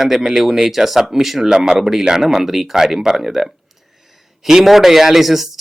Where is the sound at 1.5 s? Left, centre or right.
Centre.